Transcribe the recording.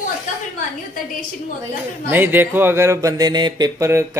मौत का फरमान नहीं होता, डेट शीट मौत का फरमान। नहीं, देखो, अगर बंदे ने पेपर।